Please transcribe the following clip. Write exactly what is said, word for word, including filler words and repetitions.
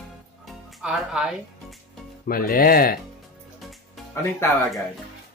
R I. Mali. Ano yung tawagan?